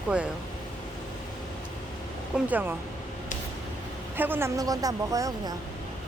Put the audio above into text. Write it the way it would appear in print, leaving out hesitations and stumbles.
거예요. 꼼장어. 팔고 남는 건 다 먹어요, 그냥.